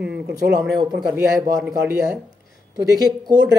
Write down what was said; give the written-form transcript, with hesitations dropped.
Console हमने open कर लिया है, बाहर निकाल लिया है। तो देखिए कोड।